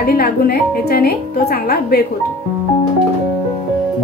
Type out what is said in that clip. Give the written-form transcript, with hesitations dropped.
खाली लागू नये याच्याने तो चांगला बेक होतो.